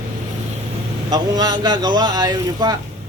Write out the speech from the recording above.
Ako nga ang gagawa, ayaw nyo pa.